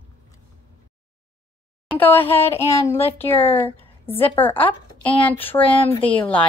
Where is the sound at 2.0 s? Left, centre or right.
Centre.